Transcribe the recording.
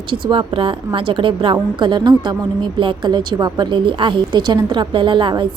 वापरा. माझ्याकडे brown colour नव्हता म्हणून मी ब्लॅक कलरची वापरलेली आहे. त्याच्यानंतर आपल्याला लावायचं.